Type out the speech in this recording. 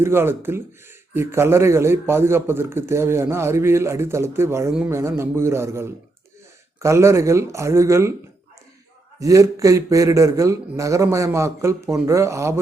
எதிர்காலத்தில் இக்கல்லறைகளை பாதுகாப்பதற்கு தேவையான அறிவியல் அடித்தளத்தை வழங்கும் என நம்புகிறார்கள். கல்லறைகள் அழுகல், இயற்கை பேரிடர்கள், நகரமயமாக்கல் போன்ற.